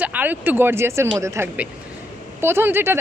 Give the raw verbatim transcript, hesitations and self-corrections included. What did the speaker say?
আরও একটু গর্জিয়াসের মধ্যে থাকবে। প্রথম যেটা।